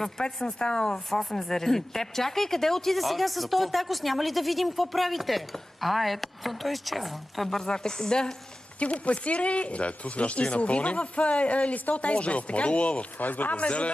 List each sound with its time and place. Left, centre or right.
0.0 s speech: centre
0.5 s speech: left
0.9 s speech: centre
8.7 s speech: left
13.2 s speech: left
13.6 s speech: left